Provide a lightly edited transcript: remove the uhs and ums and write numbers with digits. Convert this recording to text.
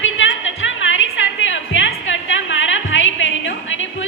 પિતા તથા મારી સાથે અભ્યાસ કરતા મારા ભાઈ બહેનો અને ભૂલ.